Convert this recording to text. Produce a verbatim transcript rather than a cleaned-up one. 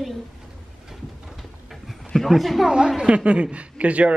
Because you're